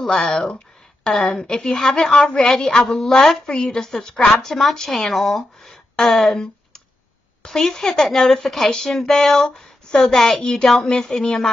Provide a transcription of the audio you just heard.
Below. If you haven't already, I would love for you to subscribe to my channel. Please hit that notification bell so that you don't miss any of my